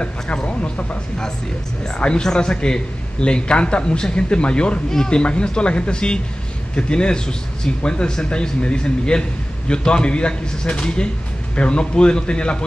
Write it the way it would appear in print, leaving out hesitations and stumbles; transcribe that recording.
Está cabrón, no está fácil. Así es. Hay mucha raza que le encanta, mucha gente mayor, ni te imaginas toda la gente así que tiene sus 50, 60 años y me dicen: "Miguel, yo toda mi vida quise ser DJ, pero no pude, no tenía el apoyo".